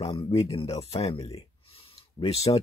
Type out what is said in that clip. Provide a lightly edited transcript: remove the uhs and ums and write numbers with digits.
From within the family. Research.